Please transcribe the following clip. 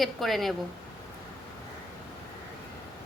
করে নেব।